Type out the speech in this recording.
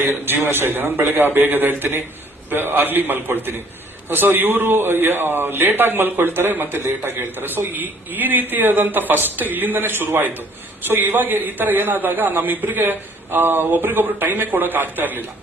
ಜೀವನ ಶೈಲಿ. ನಾನು ಬೆಳಗ್ಗೆ ಬೇಗ ಎದ್ದೇಳ್ತೀನಿ, ಅರ್ಲಿ ಮಲ್ಕೊಳ್ತೀನಿ. ಸೊ ಇವರು ಲೇಟ್ ಆಗಿ ಮಲ್ಕೊಳ್ತಾರೆ ಮತ್ತೆ ಲೇಟ್ ಆಗಿ ಏಳ್ತಾರೆ. ಸೊ ಈ ರೀತಿಯಾದಂತ ಫಸ್ಟ್ ಇಲ್ಲಿಂದಾನೇ ಶುರುವಾಯ್ತು. ಸೊ ಇವಾಗ ಈ ತರ ಏನಾದಾಗ ನಮ್ಮಿಬ್ರಿಗೆ ಒಬ್ರಿಗೊಬ್ರು ಟೈಮೇ ಕೊಡಕ್ ಆಗ್ತಾ ಇರ್ಲಿಲ್ಲ.